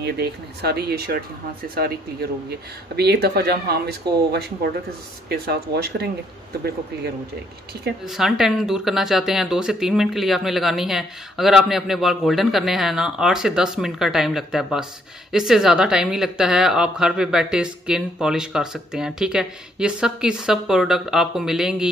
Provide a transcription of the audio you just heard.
ये देख लें, सारी ये शर्ट यहाँ से सारी क्लियर हो गई है। अभी एक दफ़ा जब हम इसको वॉशिंग पाउडर के साथ वॉश करेंगे तो बिल्कुल क्लियर हो जाएगी, ठीक है। सन टैन दूर करना चाहते हैं 2 से 3 मिनट के लिए आपने लगानी है। अगर आपने अपने बाल गोल्डन करने हैं ना, 8 से 10 मिनट का टाइम लगता है बस, इससे ज़्यादा टाइम नहीं लगता है। आप घर पे बैठे स्किन पॉलिश कर सकते हैं, ठीक है। ये सब की सब प्रोडक्ट आपको मिलेंगी।